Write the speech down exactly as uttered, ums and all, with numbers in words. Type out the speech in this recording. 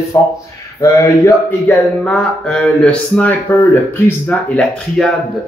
Font. Euh, il y a également euh, le sniper, le président et la triade.